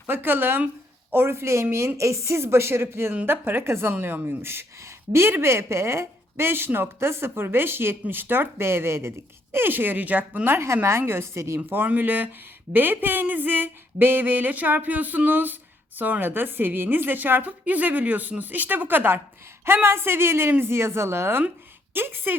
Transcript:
Bakalım Oriflame'in eşsiz başarı planında para kazanılıyor muymuş? 1 BP 5.0574 BV dedik. Ne işe yarayacak bunlar? Hemen göstereyim formülü. BP'nizi BV ile çarpıyorsunuz. Sonra da seviyenizle çarpıp 100'e bölüyorsunuz. İşte bu kadar. Hemen seviyelerimizi yazalım. İlk seviye